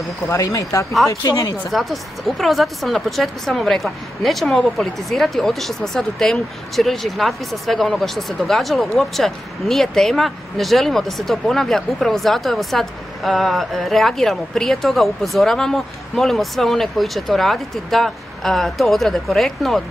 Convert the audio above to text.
Vukovara, ima i takvih, to je činjenica. Upravo zato sam na početku samo rekla, nećemo ovo politizirati, otišli smo sad u temu ćiriličnih natpisa, svega onoga što se događalo, uopće nije tema, ne želimo da se to ponavlja, upravo zato evo sad reagiramo prije toga, upozoravamo, molimo sve one koji će to raditi da to odrade korektno.